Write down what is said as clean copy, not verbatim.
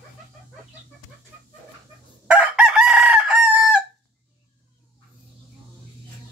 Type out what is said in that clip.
(no speech)